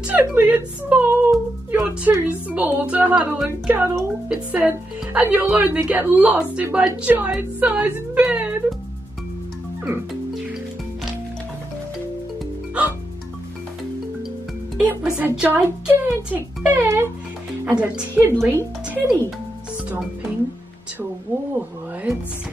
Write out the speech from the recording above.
Tiddly and small, you're too small to huddle and cuddle, it said, and you'll only get lost in my giant-sized bed. It was a gigantic bear and a tiddly teddy stomping towards.